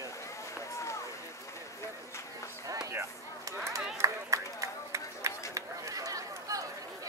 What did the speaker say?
Yeah.